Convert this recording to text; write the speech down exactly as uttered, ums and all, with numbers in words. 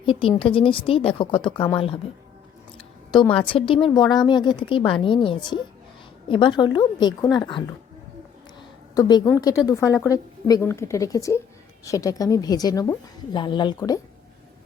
এই তিনটে জিনিস দিয়েই দেখো কত কামাল হবে। তো মাছের ডিমের বড়া আমি আগে থেকেই বানিয়ে নিয়েছি। এবার হলো বেগুন আর আলু। তো বেগুন কেটে দুফালা করে বেগুন কেটে রেখেছি, সেটাকে আমি ভেজে নেব লাল লাল করে।